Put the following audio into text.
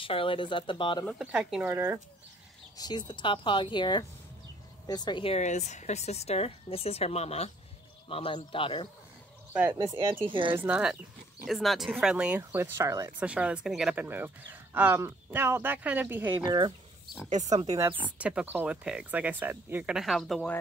Charlotte is at the bottom of the pecking order. She's the top hog here. This right here is her sister. This is her mama, mama and daughter. But Miss Auntie here is not too friendly with Charlotte. So Charlotte's gonna get up and move. Now that kind of behavior is something that's typical with pigs. Like I said, you're gonna have the one.